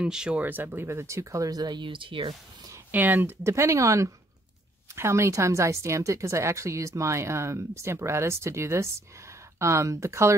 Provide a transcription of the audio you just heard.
Shores, I believe, are the two colors that I used here. And depending on how many times I stamped it, because I actually used my Stamparatus to do this, the color